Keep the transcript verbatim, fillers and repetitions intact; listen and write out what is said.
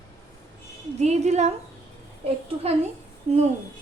দিয়ে দিলাম একটুখানি নুন।